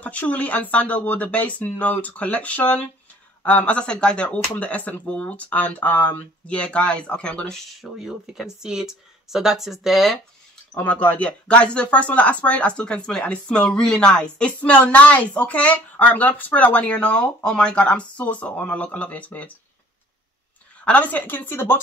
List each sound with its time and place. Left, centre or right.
0.0 s speech: centre
10.8 s speech: centre
20.8 s speech: centre